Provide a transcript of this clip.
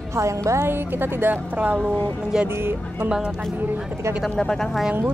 Hal yang baik, kita tidak terlalu menjadi membanggakan diri ketika kita mendapatkan hal yang buruk.